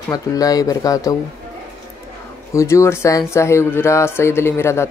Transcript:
रहमतुल्लाहि वबरकातुहू। हुजूर शहंशाह गुजरात सैयद अली मीरा।